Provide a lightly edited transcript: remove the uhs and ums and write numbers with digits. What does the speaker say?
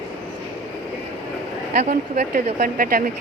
এখন খুব একটা দোকানপাট আমি।